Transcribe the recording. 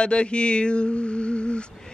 The hills.